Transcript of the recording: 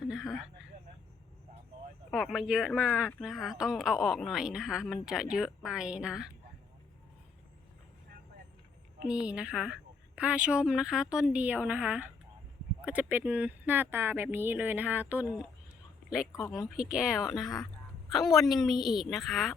นะคะ ออกมาเยอะมากนะคะ ต้องเอาออกหน่อยนะคะ มันจะเยอะไปนะ นี่นะคะ พาชมนะคะ ต้นเดียวนะคะ ก็จะเป็นหน้าตาแบบนี้เลยนะคะ ต้น เล็กของพี่แก้วนะคะ ข้างบนยังมีอีกนะคะ